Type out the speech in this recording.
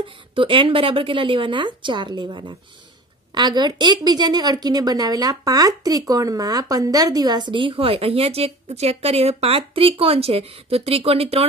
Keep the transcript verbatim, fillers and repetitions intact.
તો એન બરાબર કેટલા લેવાના? ચાર લેવાના. આગળ, એકબીજાને અડકીને બનાવેલા પાંચ ત્રિકોણમાં પંદર દિવાસળી હોય. અહીંયા ચેક ચેક કરીએ, હવે પાંચ ત્રિકોણ છે તો ત્રિકોણની ત્રણ.